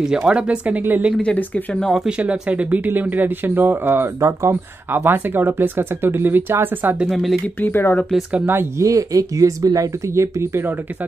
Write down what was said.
Order place करने के लिए लिंक नीचे डिस्क्रिप्शन में, ऑफिशियल वेबसाइट है btlimitededition.com, आप वहां से क्या ऑर्डर प्लेस कर सकते हो। डिलीवरी 4 से 7 दिन में मिलेगी। Prepaid order place करना, ये एक USB light होती है, ये प्रीपेड ऑर्डर के साथ।